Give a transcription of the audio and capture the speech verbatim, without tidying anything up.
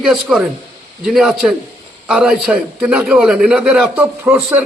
জিজ্ঞেস করেন, যিনি আছেন আর আই সাহেব, তিনাকে বলেন, এনাদের এত ফোর্সের।